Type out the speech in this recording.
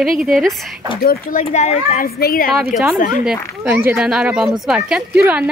Eve gideriz. 4 yıla giderdik, Ersin'e giderdik Tabii canım, şimdi önceden arabamız varken. Yürü anne.